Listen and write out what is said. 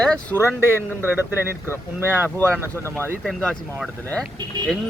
சுரண்டை என்கின்ற இடத்துல நிற்கிறோம். உண்மையாக பூவாளன் சொன்ன மாதிரி தென்காசி மாவட்டத்தில்.